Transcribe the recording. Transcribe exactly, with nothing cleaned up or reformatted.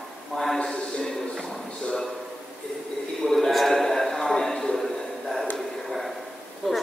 Minus the stimulus money. So if, if he would have added that comment to it, then that would be correct. Close.